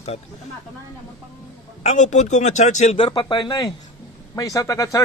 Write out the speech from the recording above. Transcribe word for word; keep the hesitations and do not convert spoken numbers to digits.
Ang upod ko nga church elder patay na eh. May isa taga church.